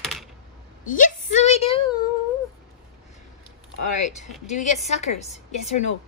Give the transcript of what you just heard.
Yes, we do. All right. Do we get suckers? Yes or no?